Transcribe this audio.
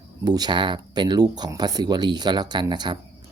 บูชาเป็นรูปของพระศิวลีก็แล้วกันนะครับ